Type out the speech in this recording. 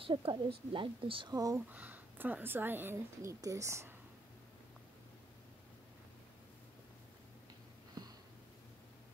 So cut this like this whole front side and leave this.